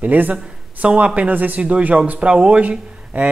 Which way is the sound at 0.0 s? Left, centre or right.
Right.